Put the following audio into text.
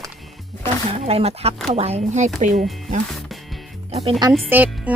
ก็หาอะไรมาทับเข้าไว้ไม่ให้ปลิวเนาะ ก็เป็นอันเสร็จ